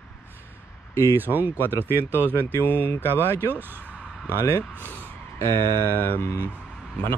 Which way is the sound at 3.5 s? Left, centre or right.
Right.